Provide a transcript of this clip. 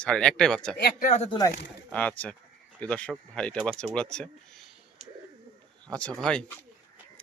ছাড়েন, একটাই বাচ্চা। একটা বাচ্চা তোলা। আচ্ছা প্রিয় দর্শক, ভাই এটা বাচ্চা উড়াচ্ছে। আচ্ছা ভাই।